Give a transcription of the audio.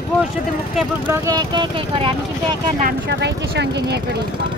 শুধু মুক্তিয়াপুর ব্লগে একা একাই করে, আমি কিন্তু একা না, আমি সবাইকে সঙ্গে নিয়ে করি।